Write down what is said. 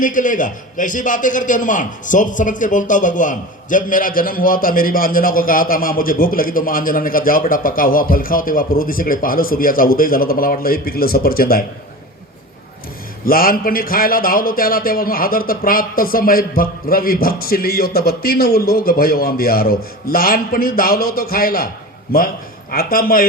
निकलेगा. कैसी बातें करते हनुमान, सोच समझ के बोलता हूँ भगवान. जब मेरा जन्म हुआ था, मेरी माँ अंजना को कहा था, माँ मुझे भूख लगी, तो माँ अंजना ने कहा, जाओ बेटा, पका हुआ फल खाओ. तेव्हा पूर्व दिशेकडे पाहिलं, सूर्याचा उदय झाला, तर मला वाटलं हे पिकलं सफरचंद आहे. लहानपणी खायला धावलो त्याला, तेव्हा आदर तर प्रात समय रवी भक्ष लियो तब तीन लोक भयो अंधियारो. लहानपणी धावलो होतो खायला, मग आता.